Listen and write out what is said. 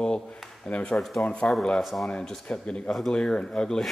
And then we started throwing fiberglass on it, and it just kept getting uglier and uglier.